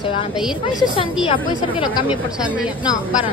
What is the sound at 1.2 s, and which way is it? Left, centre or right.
Speech, centre.